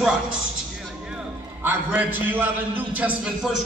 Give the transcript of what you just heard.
Christ. I've read to you out of the New Testament, 1